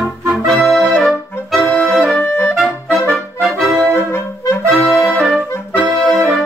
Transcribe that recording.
(no speech)